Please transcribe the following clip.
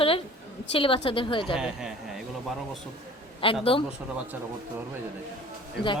ছেলে বাচ্চাদের হয়ে যাবে। হ্যাঁ হ্যাঁ হ্যাঁ, এগুলো 12 বছর একদম। 7-8 বছরের বাচ্চারা পড়তে পারবে। এই যে দেখেন, এগুলো।